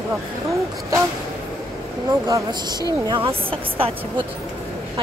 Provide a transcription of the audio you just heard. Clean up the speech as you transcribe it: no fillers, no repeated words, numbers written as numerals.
Фруктов, много овощей, мяса. Кстати, вот.